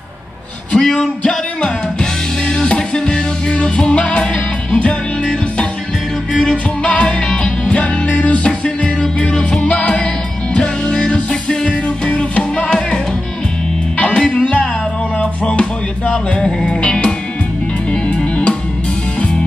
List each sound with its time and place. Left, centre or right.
0.7 s music: centre
13.9 s music: left